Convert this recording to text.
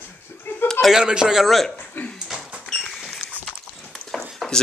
I gotta make sure I got it right. He's